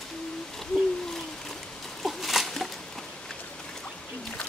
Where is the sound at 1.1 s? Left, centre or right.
Centre.